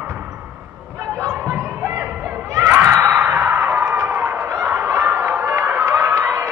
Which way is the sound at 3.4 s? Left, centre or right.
Centre.